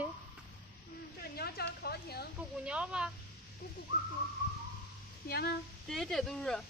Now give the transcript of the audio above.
这个鸟叫的可好听。布谷鸟吧？咕咕咕咕。你呢？这都是。